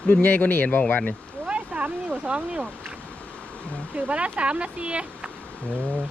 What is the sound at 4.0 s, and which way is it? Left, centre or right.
Speech, right.